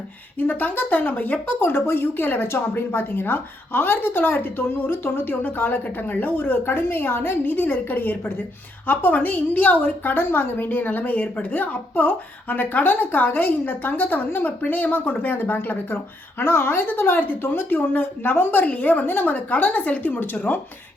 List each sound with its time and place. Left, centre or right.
0.3 s a woman's voice: left
18.6 s a woman's voice: left